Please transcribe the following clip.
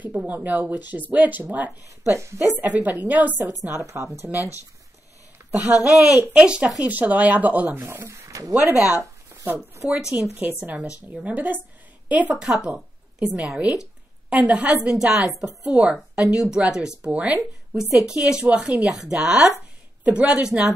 People won't know which is which and what. But this everybody knows, so it's not a problem to mention. What about the 14th case in our Mishnah? You remember this? If a couple is married and the husband dies before a new brother's born, we say, Ki yeshvu achim yachdav, the brother's not